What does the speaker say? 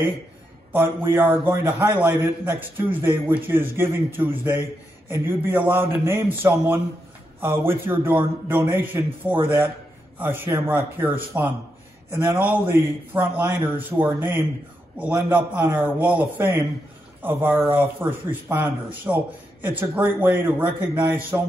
But we are going to highlight it next Tuesday, which is Giving Tuesday, and you'd be allowed to name someone with your donation for that Shamrock Cares Fund. And then all the frontliners who are named will end up on our Wall of Fame of our first responders. So it's a great way to recognize so